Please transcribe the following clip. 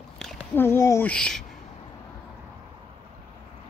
오씨.